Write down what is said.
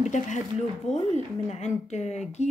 نبدا بهاد le bol من عند.